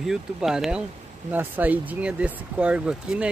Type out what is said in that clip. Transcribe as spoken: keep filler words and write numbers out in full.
Rio Tubarão, na saidinha desse corgo aqui, né?